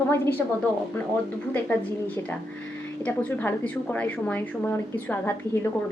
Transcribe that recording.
সময় জিনিসটা বড্ড মানে অদ্ভুত একটা জিনিস। এটা এটা প্রচুর ভালো কিছু করায় সময়, সময় অনেক কিছু আঘাতকে হিলও করে।